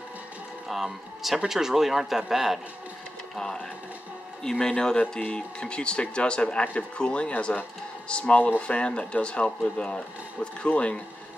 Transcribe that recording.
Temperatures really aren't that bad. You may know that the Compute Stick does have active cooling, has a small little fan that does help with cooling.